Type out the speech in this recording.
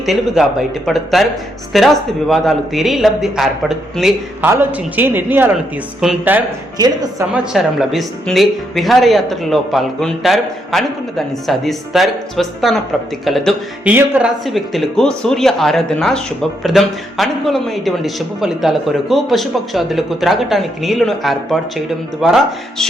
తెలివిగా బయటపడతారు. స్థిరాస్తి వివాదాలు తీరి లబ్ధి ఏర్పడుతుంది. ఆలోచించి నిర్ణయాలను తీసుకుంటారు. కీలక సమాచారం లభిస్తుంది. విహారయాత్రలో పాల్గొంటారు. అనుకున్న దాన్ని సాధిస్తారు. స్వస్థాన ప్రాప్తి కలదు. ఈ యొక్క రాశి వ్యక్తులకు సూర్య ఆరాధన శుభప్రదం. అనుకూలమైనటువంటి శుభ ఫలితాల కొరకు పశుపక్షాదులకు త్రాగటానికి నీళ్లను ఏర్పాటు చేయడం ద్వారా.